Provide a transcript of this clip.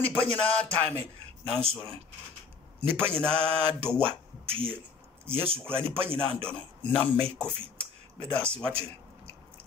Nipa nyinaa tan me, nanso no nipa nyinaa dɔ wo a, due. Yesu koraa nipa nyinaa ndɔ no, na me Kofi meda ase, wate.